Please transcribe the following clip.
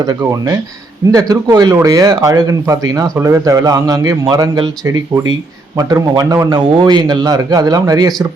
ஒன்று. இந்த திருக்கோயிலுடைய அழகுன்னு பார்த்தீங்கன்னா சொல்லவே தேவையில்லை. அங்கங்கே மரங்கள், செடி கொடி மற்றும் வண்ண வண்ண ஓவியங்கள்லாம் இருக்குது. அது இல்லாமல் நிறைய சிற்ப.